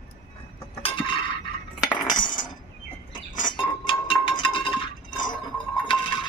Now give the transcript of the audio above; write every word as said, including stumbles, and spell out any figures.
(no speech)